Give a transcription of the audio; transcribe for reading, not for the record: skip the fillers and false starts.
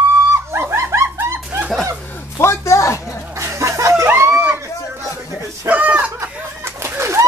Fuck that!